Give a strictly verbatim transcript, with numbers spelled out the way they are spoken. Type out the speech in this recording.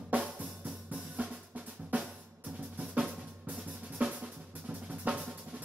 (no speech)